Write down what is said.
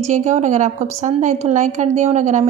और अगर आपको पसंद आए तो लाइक कर दें और अगर आप।